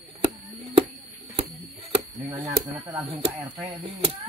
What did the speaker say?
Jeung nanyakeun teh langsung ke RT di.